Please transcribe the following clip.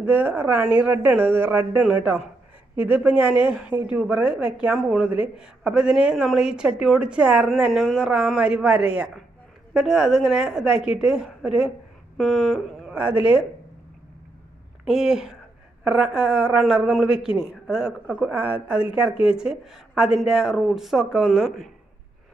ഇത് റാണി റെഡാണ്, ഇത് റെഡാണ് കേട്ടോ. ഇതിപ്പോൾ ഞാൻ ഈ ട്യൂബർ വെക്കാൻ പോണതിൽ. അപ്പോൾ ഇതിന് നമ്മൾ ഈ ചട്ടിയോട് ചേർന്ന് തന്നെ ഒന്ന് റാമാതിരി വരയുക. എന്നിട്ട് അതിങ്ങനെ ഇതാക്കിയിട്ട് ഒരു അതിൽ ഈ റണ്ണർ നമ്മൾ വെക്കിന് അത് അതിലേക്ക് ഇറക്കി വെച്ച് അതിന്റെ റൂട്ട്സൊക്കെ ഒന്ന്.